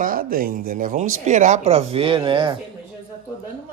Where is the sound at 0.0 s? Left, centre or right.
Right.